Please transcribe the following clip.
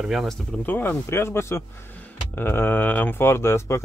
Vieną stiprintuvą ant priešbasių, M4 DSP.